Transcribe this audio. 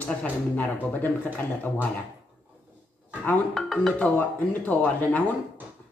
መጨረሻ ላይ የምናደርገው በደንብ ከቀለጠ በኋላ አሁን እንተወዋለን። አሁን።